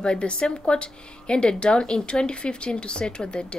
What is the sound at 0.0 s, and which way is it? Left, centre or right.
A woman's voice, left.